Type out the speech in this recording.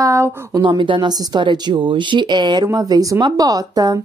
O nome da nossa história de hoje é Era uma Vez uma Bota.